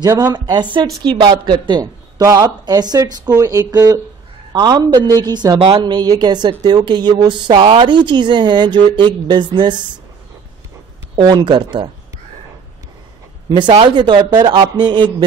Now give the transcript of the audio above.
जब हम एसेट्स की बात करते हैं तो आप एसेट्स को एक आम बंदे की ज़बान में ये कह सकते हो कि ये वो सारी चीज़ें हैं जो एक बिजनेस ओन करता है। मिसाल के तौर पर आपने एक